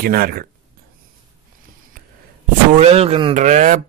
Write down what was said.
சுழல்கின்ற